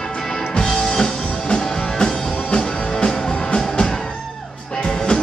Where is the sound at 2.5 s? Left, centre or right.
Left.